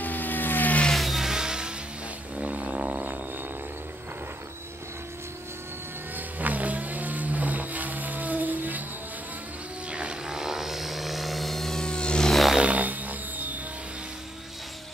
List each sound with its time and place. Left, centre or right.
0.0 s vehicle: left
0.9 s vehicle: centre
2.3 s a sound: right
6.1 s vehicle: right
9.8 s vehicle: right
10.2 s vehicle: centre
12.6 s music: right